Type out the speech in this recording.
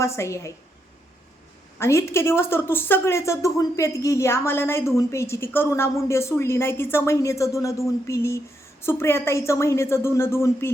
वासाई आहे. आणि इतके दिवस तर तू सगळेच धुवून पेत गेली, आम्हाला नाही धुवून प्यायची. ती करुणा मुंडे सोडली नाही, तिचं महिन्याचं धुणं धुवून पिली, सुप्रियाताईचं महिन्याचं धुणं धुवून पिली.